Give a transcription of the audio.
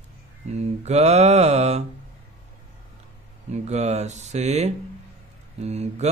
ग, ग से।